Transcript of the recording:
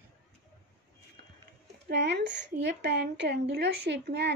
Friends, ये pen triangular shape में।